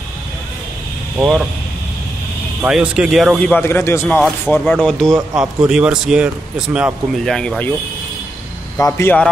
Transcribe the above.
और भाई उसके गियरों की बात करें तो इसमें 8 फॉरवर्ड और 2 आपको रिवर्स गियर इसमें आपको मिल जाएंगे भाइयों। काफ़ी आराम।